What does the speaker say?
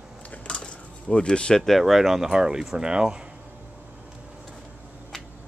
We'll just set that right on the Harley for now.